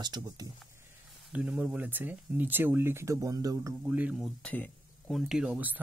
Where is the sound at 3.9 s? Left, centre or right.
Right.